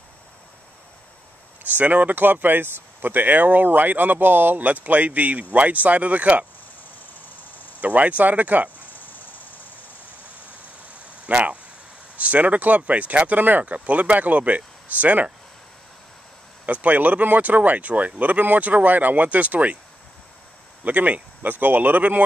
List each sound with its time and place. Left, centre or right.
1.8 s speech: right
7.8 s speech: right
8.7 s a sound: left
11.2 s speech: right
16.6 s speech: right
20.8 s speech: right